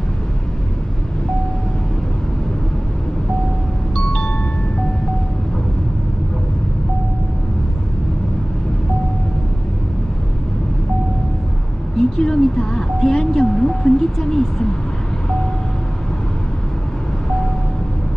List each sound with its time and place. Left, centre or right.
3.9 s chime: left
12.0 s music: centre